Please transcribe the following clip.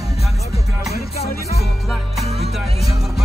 Dan is het zonder spotlight. De tijden zijn voorbij.